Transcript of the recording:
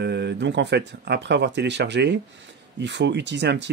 Donc en fait, après avoir téléchargé, il faut utiliser un petit